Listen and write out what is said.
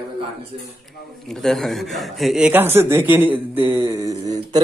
काटने से। एक आंख से देखे नहीं।